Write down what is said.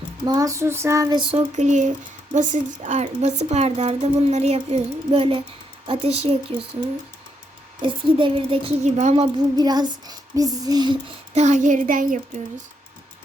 Mouse'un sağ ve sol kliği basıp arda arda bunları yapıyorsunuz. Böyle ateşi yakıyorsunuz. Eski devirdeki gibi ama bu biraz biz daha geriden yapıyoruz.